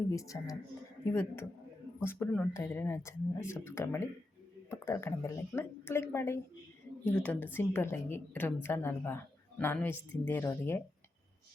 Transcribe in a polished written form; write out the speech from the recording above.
Channel. ಇವತ್ತು ಹೊಸಬರು ನೋಡ್ತಾ ಇದ್ದರೆ ನನ್ನ ಚಾನಲ್ನ ಸಬ್ಸ್ಕ್ರೈಬ್ ಮಾಡಿ, ಪಕ್ಕದಲ್ಲಿ ಕಾಣೋ ಬೆಲ್ಲೈಕನ್ನ ಕ್ಲಿಕ್ ಮಾಡಿ. ಇವತ್ತೊಂದು ಸಿಂಪಲ್ಲಾಗಿ ರಂಜಾನ್ ಅಲ್ವಾ, ನಾನ್ ವೆಜ್ ತಿಂದೇ ಇರೋರಿಗೆ.